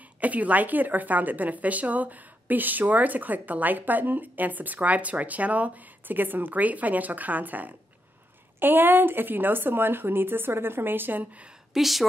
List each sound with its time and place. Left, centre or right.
0.2 s a woman's voice: right
8.5 s speech: right
11.7 s a woman's voice: centre